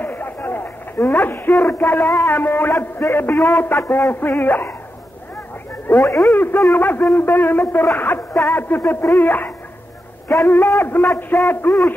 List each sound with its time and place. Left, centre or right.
0.0 s a man's voice: left
3.7 s a man's voice: left
5.9 s speech: left
6.3 s a man's voice: left
6.7 s music: left
8.5 s music: left
11.3 s a man's voice: left